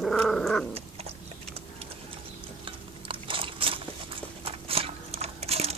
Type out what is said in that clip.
(no speech)